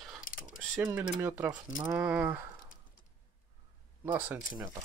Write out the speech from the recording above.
7 миллиметров на сантиметр.